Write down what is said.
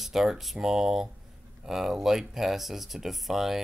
Start small, light passes to define.